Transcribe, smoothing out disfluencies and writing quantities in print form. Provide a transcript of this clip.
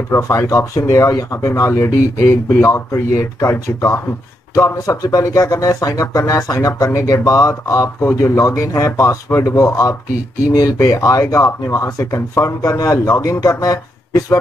Profile का option देगा। यहाँ पे मैं ऑलरेडी एक ब्लॉग क्रिएट कर चुका हूँ। तो आपने सबसे पहले क्या करना है, साइन अप करना है। साइन अप करने के बाद आपको जो लॉगिन है, पासवर्ड वो आपकी ईमेल पे आएगा, आपने वहां से कंफर्म करना है, लॉगिन करना है। इस